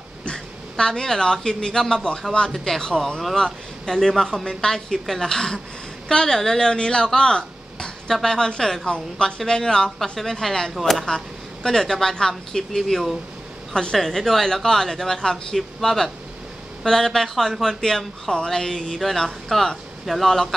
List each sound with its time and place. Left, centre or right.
0.2 s speech: left
18.9 s speech: centre